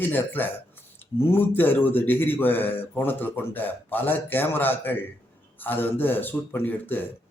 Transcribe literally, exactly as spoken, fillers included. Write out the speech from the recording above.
நேரத்தில் முந்நூற்றி அறுபது டிகிரி கோணத்தில் கொண்ட பல கேமராக்கள் அதை வந்து ஷூட் பண்ணி எடுத்து.